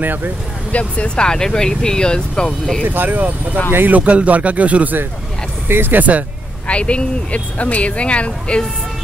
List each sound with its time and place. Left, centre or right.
0.0 s speech: right
0.7 s speech: left
2.8 s speech: right
5.7 s speech: right
6.7 s speech: left